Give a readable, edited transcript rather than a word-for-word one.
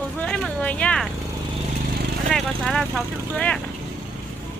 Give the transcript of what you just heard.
Rưỡi mọi người nhá. Con này có giá là 6,5 triệu ạ.